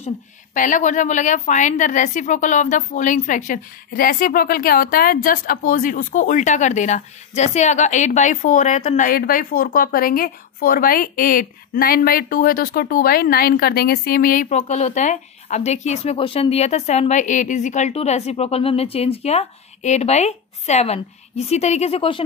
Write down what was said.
पहला क्वेश्चन बोला गया find the reciprocal of the following fraction. Reciprocal क्या होता है? जस्ट अपोजिट, उसको उल्टा कर देना। जैसे अगर 8/4 है तो 8/4 को आप करेंगे 4/8, 9/2 है तो उसको 2/9 कर देंगे। सेम यही प्रोकल होता है। अब देखिए इसमें क्वेश्चन दिया था 7/8 is equal to reciprocal में हमने चेंज किया 8/7। इसी तरीके से क्वेश्चन।